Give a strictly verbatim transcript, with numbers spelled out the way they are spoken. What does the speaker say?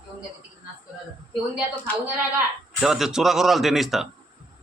ठेवून द्या ते तिकडे नाच करायला. ठेवून द्या, तो खाऊ नाही राहिला. तेव्हा ते चुरा करू राहिला ते नुसतं.